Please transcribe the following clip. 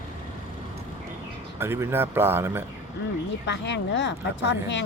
อันนี้เป็นหน้าปลานะแม่ นี่ปลาแห้งเนอะปลาช่อนแห้ง